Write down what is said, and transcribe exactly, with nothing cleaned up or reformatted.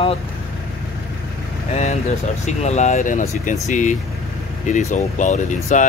And there's our signal light, and as you can see, it is all clouded inside.